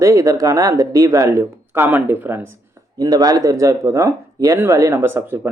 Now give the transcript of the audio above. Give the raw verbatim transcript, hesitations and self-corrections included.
இதற்கான அந்த D value, common difference, இந்த வேல்யூ தெரிஞ்சால் போதும். என் வேல்யூ நம்ம சப்ஸ்டிட்யூட்.